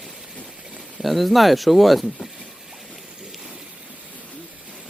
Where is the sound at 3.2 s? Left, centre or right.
Centre.